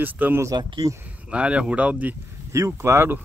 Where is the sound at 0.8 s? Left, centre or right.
Right.